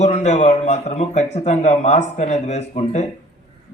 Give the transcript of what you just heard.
ఉండే వాళ్ళు మాత్రము ఖచ్చితంగా మాస్క్ అనేది వేసుకుంటే.